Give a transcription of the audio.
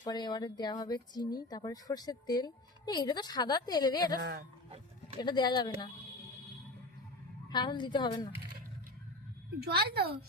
পরে এবারে দেওয়া হবে চিনি, তারপরে সর্ষের তেল। এই, এটা তো সাদা তেল রে, এটা দেওয়া যাবে না, এখন দিতে হবে না। জল তো।